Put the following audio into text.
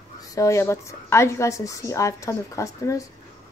So yeah, but as you guys can see, I have tons of customers.